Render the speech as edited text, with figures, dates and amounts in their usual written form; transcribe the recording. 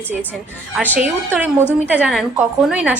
চেয়েছেন। আর সেই উত্তরে মধুমিতা জানান, কখনোই না।